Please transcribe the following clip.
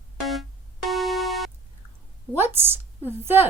What's the?